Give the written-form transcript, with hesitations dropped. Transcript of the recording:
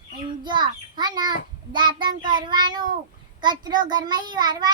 જો હના દાંતણ કરવાનું, કચરો ઘરમાં વારવાનો.